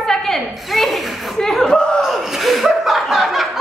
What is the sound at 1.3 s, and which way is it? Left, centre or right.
Speech, centre.